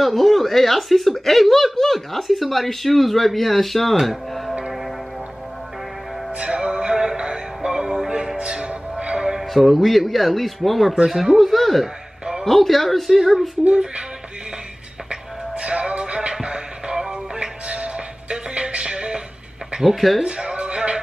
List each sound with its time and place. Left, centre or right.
0.0 s speech: centre
4.0 s music: centre
6.3 s music: right
9.5 s speech: centre
11.4 s speech: centre
15.0 s music: right
19.8 s speech: centre
20.2 s music: right